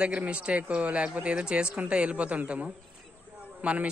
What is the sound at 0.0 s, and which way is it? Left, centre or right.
A woman's voice, right.